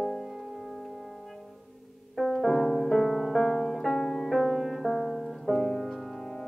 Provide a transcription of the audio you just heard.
(no speech)